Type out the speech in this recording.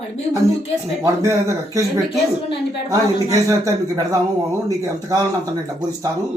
వాడి మీద కేసు పెట్టు, ఎన్ని కేసులు అయితే నీకు పెడదాము, నీకు ఎంత కావాలని అంత నేను డబ్బులు ఇస్తాను.